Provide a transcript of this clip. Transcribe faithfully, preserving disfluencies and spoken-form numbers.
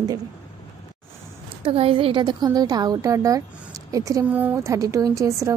ଦେବି। ତ ଗାଇଜ୍, ଏଇଟା ଦେଖନ୍ତୁ, ଏଇଟା ଆଉ ଗୋଟେ ଅର୍ଡ଼ର। ଏଥିରେ ମୁଁ ଥାର୍ଟି ଟୁ ଇଞ୍ଚେସ୍ର।